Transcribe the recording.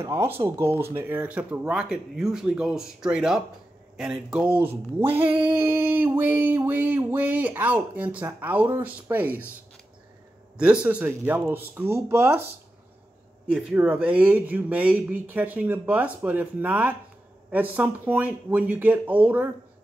Also goes in the air, except the rocket usually goes straight up and it goes way, way, way, way out into outer space. This is a yellow school bus. If you're of age, you may be catching the bus, but if not, at some point when you get older,